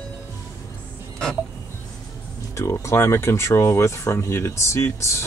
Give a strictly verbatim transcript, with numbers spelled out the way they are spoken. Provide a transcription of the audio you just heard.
Dual climate control with front heated seats.